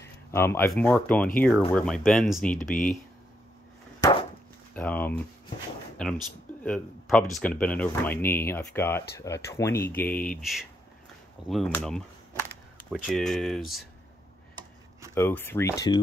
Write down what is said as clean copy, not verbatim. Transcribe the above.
I've marked on here where my bends need to be. And I'm probably just going to bend it over my knee. I've got a 20 gauge aluminum, which is 032.